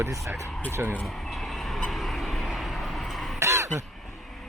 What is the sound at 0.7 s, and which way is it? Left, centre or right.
Speech, right.